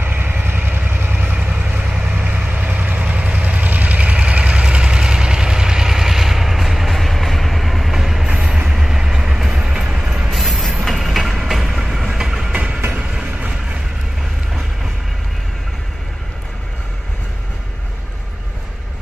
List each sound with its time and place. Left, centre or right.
0.0 s vehicle: right
1.2 s vehicle: right; by 8.3 s centre
8.3 s train: centre
8.7 s vehicle: centre
9.9 s mechanisms: centre
10.3 s train: centre
12.5 s vehicle: right